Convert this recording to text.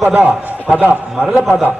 పద పద మరల పద.